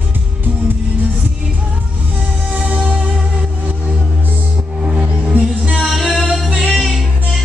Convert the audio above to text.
When I see your face, there's not a thing that